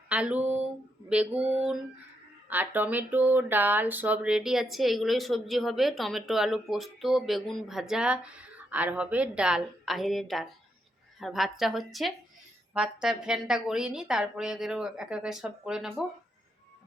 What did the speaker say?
আলু, বেগুন আর টমেটো, ডাল সব রেডি আছে। এগুলোই সবজি হবে। টমেটো, আলু পোস্ত, বেগুন ভাজা, আর হবে ডাল, আহিরের ডাল। আর ভাতটা হচ্ছে, ভাতটা ফ্যানটা গড়িয়ে নিই, তারপরে এগুলো একে একে সব করে নেব।